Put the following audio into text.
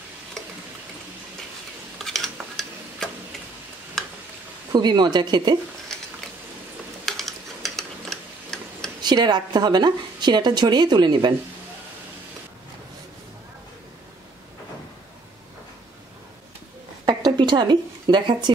খুবই মজা খেতে। শিরা রাখতে হবে না, শিরাটা ঝরিয়ে তুলে নেবেন। একটা পিঠা আমি দেখাচ্ছি।